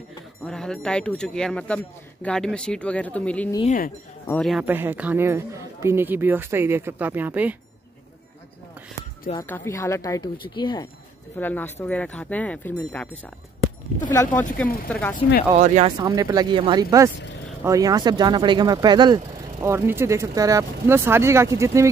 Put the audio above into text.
और हालत टाइट हो चुकी है यार, मतलब गाड़ी में सीट वगैरह तो मिली नहीं है। और यहाँ पे है खाने पीने की व्यवस्था, ये देख सकते हो आप यहाँ पे। तो यार काफ़ी हालत टाइट हो चुकी है, तो फिलहाल नाश्ता वगैरह खाते हैं, फिर मिलते हैं आपके साथ। तो फिलहाल पहुँच चुके हैं उत्तरकाशी में और यहाँ सामने पे लगी है हमारी बस और यहाँ से अब जाना पड़ेगा हमें पैदल। और नीचे देख सकते हैं आप, मतलब सारी जगह की जितनी भी।